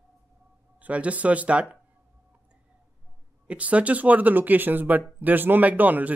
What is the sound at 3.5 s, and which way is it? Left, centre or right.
A man's voice, centre.